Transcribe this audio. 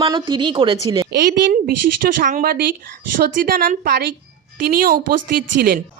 তিনিই করেছিলেন। এই দিন বিশিষ্ট সাংবাদিক সচ্চিদানন্দ পারিখ তিনিও উপস্থিত ছিলেন।